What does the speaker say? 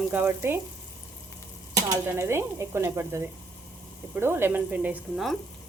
కాబట్టి సాల్ట్ అనేది ఎక్కువనే పడుతుంది. ఇప్పుడు లెమన్ పిండి వేసుకుందాం.